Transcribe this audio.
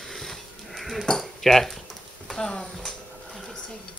Jack?